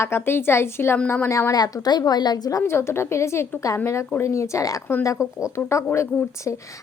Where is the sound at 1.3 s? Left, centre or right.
Left.